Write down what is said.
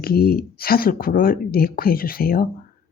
여기 사슬코를 4코 해주세요.